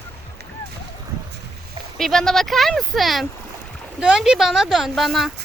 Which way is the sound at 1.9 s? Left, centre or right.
Centre.